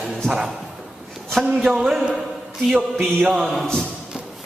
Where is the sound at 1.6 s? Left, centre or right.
Centre.